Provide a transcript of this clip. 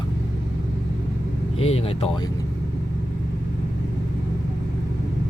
เอ๊ยยังไงต่อยัง